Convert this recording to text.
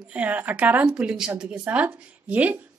अकारांत pulling शब्द के साथ ये।